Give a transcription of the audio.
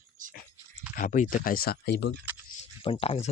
हा बघ इथं काय सा आई बघ पण टाक.